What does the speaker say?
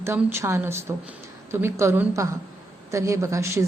एकदम छान असतो. तुम्ही करून पहा. तर हे बघा.